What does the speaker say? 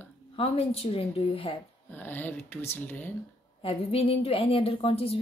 How many children do you have? I have two children. Have you been into any other countries?